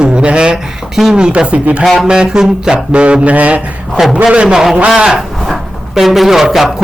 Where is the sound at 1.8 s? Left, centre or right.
Centre.